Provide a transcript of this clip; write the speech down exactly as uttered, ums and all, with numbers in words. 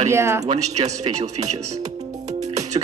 Yeah. And one is just facial features. To